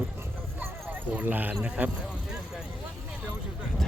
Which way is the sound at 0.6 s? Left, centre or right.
Right.